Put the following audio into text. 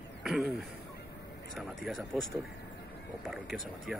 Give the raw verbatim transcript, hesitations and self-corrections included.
San Matías Apóstol o Parroquia San Matías.